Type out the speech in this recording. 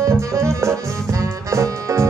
(no speech)